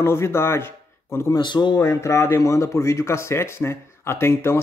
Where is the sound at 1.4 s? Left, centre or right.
Left.